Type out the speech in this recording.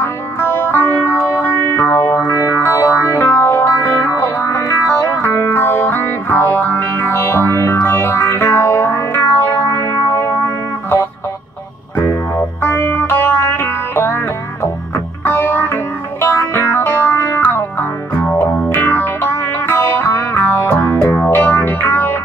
(no speech)